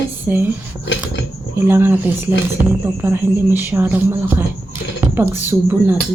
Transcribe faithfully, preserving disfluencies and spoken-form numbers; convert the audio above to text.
Kasi, kailangan natin slice ito para hindi masyadong malaki pagsubo natin.